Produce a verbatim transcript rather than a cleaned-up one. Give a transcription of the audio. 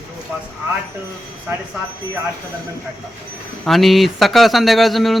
जवळपास आठ, साडेसात ते आठच्या दरम्यान फॅट लागतं. आणि सकाळ संध्याकाळचं मिळून.